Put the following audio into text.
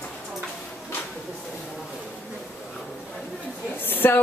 So